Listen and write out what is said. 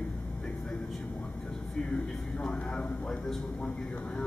big thing that you want, because if you're going to add them like this with 1 gig of RAM,